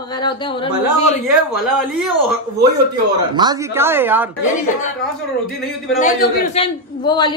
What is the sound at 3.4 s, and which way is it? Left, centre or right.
Speech, centre.